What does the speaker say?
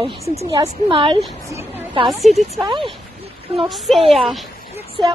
Sind zum ersten Mal Gassi, die zwei. Noch sehr, sehr.